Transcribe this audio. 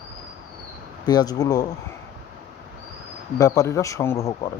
পেঁয়াজগুলো ব্যাপারীরা সংগ্রহ করে।